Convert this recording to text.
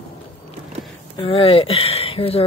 All right, here's our